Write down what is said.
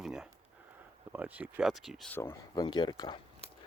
Zobaczcie, kwiatki są, węgierka.